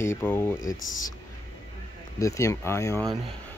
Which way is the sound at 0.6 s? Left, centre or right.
Left.